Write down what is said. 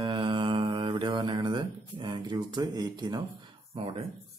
എവിടെയാണ് പറഞ്ഞേക്കണത്? Group 18 of modern.